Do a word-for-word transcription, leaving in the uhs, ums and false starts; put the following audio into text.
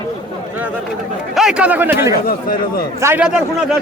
এই কথা কই না কি লেখা? চার হাজার। চার হাজার। পনেরো।